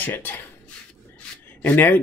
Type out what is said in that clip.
It. And